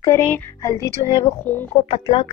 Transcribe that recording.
करें। हल्दी जो है वो खून को पतला।